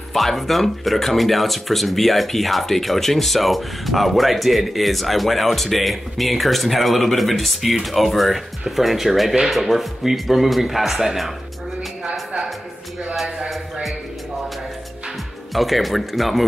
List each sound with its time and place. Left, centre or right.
0.1 s speech: centre
15.5 s speech: centre